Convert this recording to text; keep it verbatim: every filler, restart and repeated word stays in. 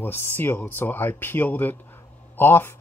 Was sealed, so I peeled it off.